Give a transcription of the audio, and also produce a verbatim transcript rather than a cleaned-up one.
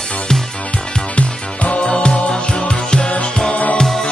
Odrzuć przeszłość.